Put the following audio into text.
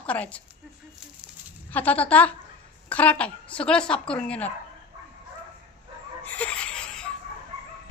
करायचं. हातात आता खराट आहे, सगळं साफ करून घेणार.